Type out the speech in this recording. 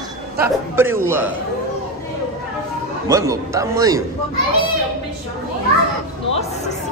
Tá preula. Mano, o tamanho. Nossa.